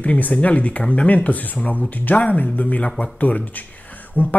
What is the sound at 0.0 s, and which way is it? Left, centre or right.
Speech, left.